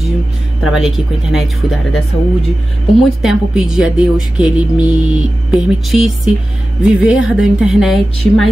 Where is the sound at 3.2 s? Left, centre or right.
Centre.